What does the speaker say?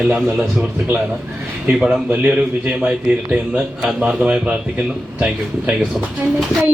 എല്ലാം നല്ല സുഹൃത്തുക്കളാണ്. ഈ പടം വലിയൊരു വിജയമായി തീരട്ടെ എന്ന് ആത്മാർത്ഥമായി പ്രാർത്ഥിക്കുന്നു. Thank you, thank you so much.